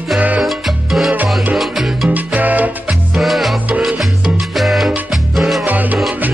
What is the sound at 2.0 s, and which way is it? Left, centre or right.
Salsa music, right.